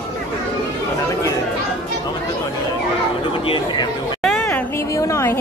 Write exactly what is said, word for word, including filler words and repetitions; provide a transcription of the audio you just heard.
ตัวนั้นมันยืนเอามันคือตัวนี้เลยดูมันยืนแอบดู อ่ารีวิวหน่อย